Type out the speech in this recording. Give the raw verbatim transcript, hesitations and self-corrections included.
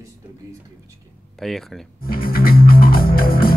Другие скрипочки. Поехали.